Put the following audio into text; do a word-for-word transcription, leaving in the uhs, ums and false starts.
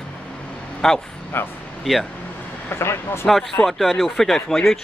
Alf. Alf. Yeah. Okay, mate, nice No, I just thought I'd do a little video for my YouTube.